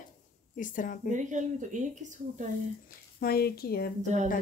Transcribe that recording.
इस तरह पे। मेरे ख्याल में तो एक ही सूट आया है। हाँ, एक ही है। दुपट्टा।